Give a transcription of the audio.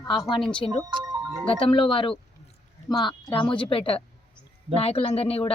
ఆహ్వానించిండ్రు. గతంలో వారు మా రామోజీపేట నాయకులందరినీ కూడా